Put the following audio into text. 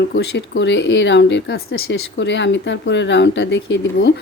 Crochet করে এই রাউন্ডের কাজটা শেষ করে আমি তারপরে রাউন্ডটা দেখিয়ে দিব।